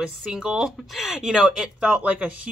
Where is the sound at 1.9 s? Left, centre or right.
Right.